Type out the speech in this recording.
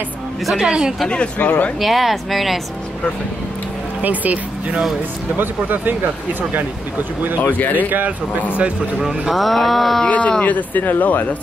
It's a little sweet, right? Yes, very nice. Perfect. Thanks, Steve. You know, it's the most important thing that it's organic because we don't use chemicals or pesticides for the ground. Oh. You guys are near the Sinaloa. That's